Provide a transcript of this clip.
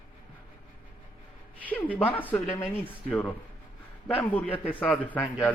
Şimdi bana söylemeni istiyorum. Ben buraya tesadüfen geldim.